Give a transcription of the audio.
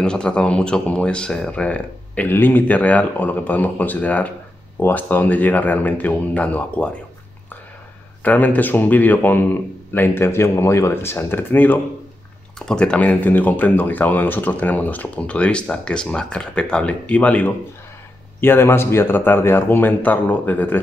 No se ha tratado mucho como es el límite real o lo que podemos considerar o hasta dónde llega realmente un nanoacuario. Realmente es un vídeo con la intención, como digo, de que sea entretenido, porque también entiendo y comprendo que cada uno de nosotros tenemos nuestro punto de vista, que es más que respetable y válido, y además voy a tratar de argumentarlo desde tres